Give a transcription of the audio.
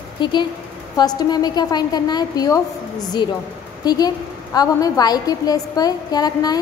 ठीक है, फर्स्ट में हमें क्या फाइंड करना है, P of 0। ठीक है, अब हमें y के प्लेस पर क्या रखना है?